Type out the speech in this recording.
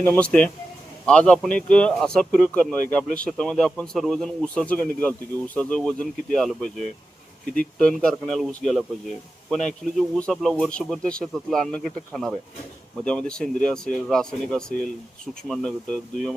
नमस्ते. आज आपण एक असा प्रयोग करणार आहे की आपल्या शेतामध्ये आपण सर्वजण ऊसाचं गणित घालतो की ऊसाचं वजन किती आलं पाहिजे, किती टन कारखान्याला ऊस गेला पाहिजे. पण ॲक्च्युली जो ऊस आपला वर्षभर त्या शेतातला अन्नघटक खाणार आहे, मग त्यामध्ये सेंद्रिय असेल, रासायनिक असेल, सूक्ष्म अन्नघटक, दुय्यम.